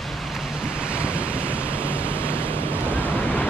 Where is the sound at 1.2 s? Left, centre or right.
Left.